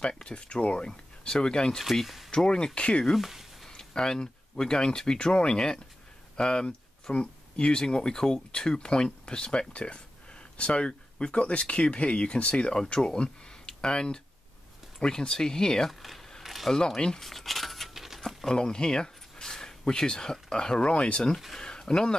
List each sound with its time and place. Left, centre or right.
0.2 s speech: left
1.8 s speech: centre
2.3 s speech: centre
3.6 s speech: centre
15.9 s speech: centre
16.4 s camera: centre
16.7 s speech: centre
17.2 s a sound: centre
18.5 s a sound: centre
19.9 s speech: centre
21.5 s a sound: centre